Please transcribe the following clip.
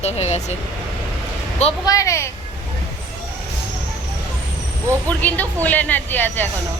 হয়ে গেছে। গপু কয় রে? গপুর কিন্তু ফুল এনার্জি আছে এখনো।